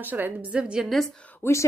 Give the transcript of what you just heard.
عند بزاف ديال الناس.